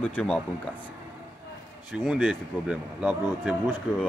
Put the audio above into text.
Ducem apă în casă. Și unde este problema? La vreo țevușcă?